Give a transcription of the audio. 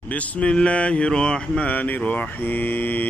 بسم الله الرحمن الرحيم.